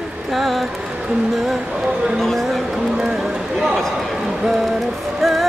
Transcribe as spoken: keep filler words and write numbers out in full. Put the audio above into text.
겁나 겁나 겁나. Butterfly.